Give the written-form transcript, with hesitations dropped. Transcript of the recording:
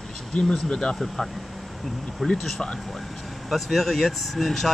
Die müssen wir dafür packen, die politisch Verantwortlichen. Was wäre jetzt eine Entscheidung?